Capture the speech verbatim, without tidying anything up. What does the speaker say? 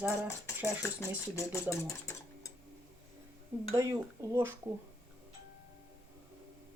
Зараз ще щось ми сюди додамо. Даю ложку.